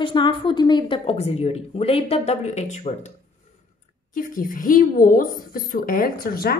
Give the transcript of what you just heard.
باش نعرفو؟ ديما يبدا ب auxiliary ولا يبدا ب WH word. كيف كيف he was في السؤال ترجع.